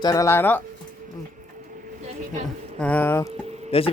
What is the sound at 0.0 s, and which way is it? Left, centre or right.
Speech, centre.